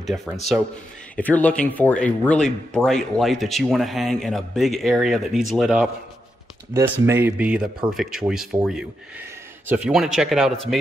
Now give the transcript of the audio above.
Difference. So if you're looking for a really bright light that you want to hang in a big area that needs lit up, this may be the perfect choice for you. So if you want to check it out, it's made